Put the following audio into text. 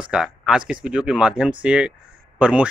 नमस्कार, आज के इस वीडियो के माध्यम से प्रमोशन।